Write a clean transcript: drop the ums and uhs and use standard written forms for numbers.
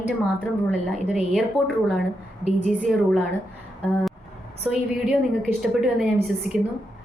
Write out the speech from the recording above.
മാത്രം റൂളല്ല, ഇതൊരു airport റൂളാണ്, DGCA റൂളാണ്. So ഈ വീഡിയോ നിങ്ങൾക്ക് ഇഷ്ടപ്പെട്ടു എന്ന് ഞാൻ വിശ്വസിക്കുന്നു.